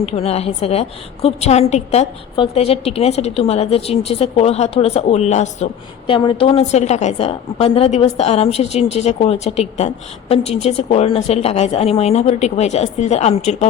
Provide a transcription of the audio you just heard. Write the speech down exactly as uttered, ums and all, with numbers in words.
ठेवणार आहे सगळ्या. खूप छान टिकतात. फक्त त्याच्यात टिकण्यासाठी तुम्हाला जर चिंचेचा कोळ हा थोडासा ओला असतो, त्यामुळे तो नसेल टाकायचा. पंधरा दिवस तर आरामशीर चिंचेच्या कोळच्या टिकतात, पण चिंचेचे कोळ नसेल टाकायचं आणि महिनाभर टिकवायचे असतील तर आमचूर.